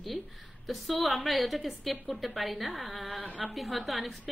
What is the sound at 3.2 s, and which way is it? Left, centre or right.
Speech, right.